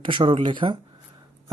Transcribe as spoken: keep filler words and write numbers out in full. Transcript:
একটা সরলরেখা।